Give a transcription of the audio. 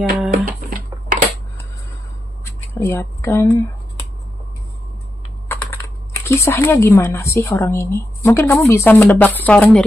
Lihatkan kisahnya gimana sih orang ini. Mungkin kamu bisa menebak seorang dari